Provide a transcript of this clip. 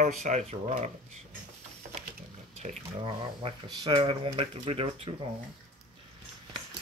Both sides are rotten, so I'm taking it off. Like I said, I don't want to make the video too long.